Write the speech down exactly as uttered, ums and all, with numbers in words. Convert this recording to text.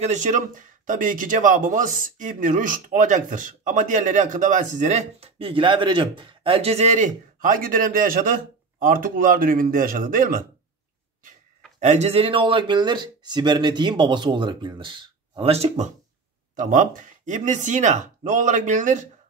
Arkadaşlarım tabii ki cevabımız İbn Rüşd olacaktır. Ama diğerleri hakkında ben sizlere bilgiler vereceğim. El Cezeri hangi dönemde yaşadı? Artuklular döneminde yaşadı değil mi? El Cezeri ne olarak bilinir? Sibernetiğin babası olarak bilinir. Anlaştık mı? Tamam. İbn Sina ne olarak bilinir?